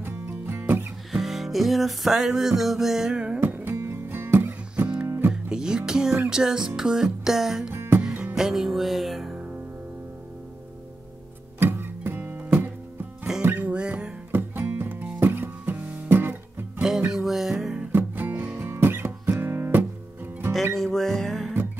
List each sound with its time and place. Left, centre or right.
0.3 s music: right
1.1 s music: centre
3.3 s music: right
5.3 s music: centre
7.7 s music: right
8.4 s music: centre
11.6 s music: right; by 14.1 s centre
14.3 s music: right
15.8 s music: right
16.1 s guitar: right
17.1 s music: centre
17.9 s music: right
20.7 s music: centre